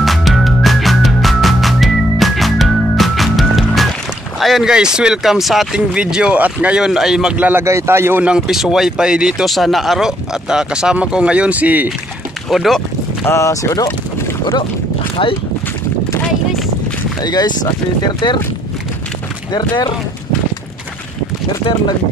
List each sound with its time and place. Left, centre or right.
0.0 s music: centre
4.4 s boat: centre
4.6 s speech: centre
6.8 s speech: centre
7.3 s speech: right
7.6 s a man's voice: right
8.4 s speech: centre; by 11.9 s right
12.4 s speech: centre
13.2 s speech: left
13.5 s speech: left
17.2 s speech: left